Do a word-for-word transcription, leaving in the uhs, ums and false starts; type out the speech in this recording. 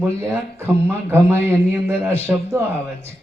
બોલ્યા ખમ્મા ઘમા, એની અંદર આ શબ્દો આવે છે.